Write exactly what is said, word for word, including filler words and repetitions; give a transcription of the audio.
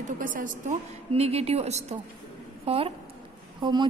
तो कसा असतो? निगेटिव्ह असतो फॉर होमो.